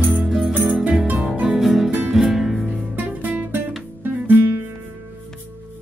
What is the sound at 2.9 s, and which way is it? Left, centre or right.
Music, right.